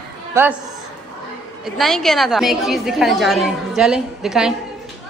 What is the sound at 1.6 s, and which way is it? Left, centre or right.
A woman's voice, centre.